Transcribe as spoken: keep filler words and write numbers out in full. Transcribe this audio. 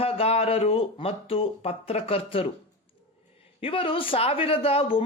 ಬರಹಗಾರರು ಮತ್ತು ಪತ್ರಕರ್ತರು. ಇವರು ಸಾವಿರದ.